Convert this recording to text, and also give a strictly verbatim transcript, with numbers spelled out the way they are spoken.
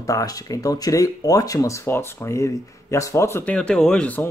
Fantástica. Então tirei ótimas fotos com ele. E as fotos eu tenho até hoje, são.